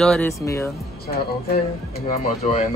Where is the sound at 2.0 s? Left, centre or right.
Left.